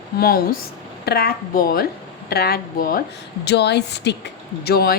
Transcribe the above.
Mouse, track ball, joystick.